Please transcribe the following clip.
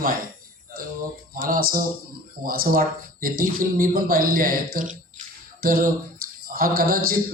आहे. तर मला असं म्हणजे ती फिल्म मी पण पाहिलेली आहे, तर हा कदाचित.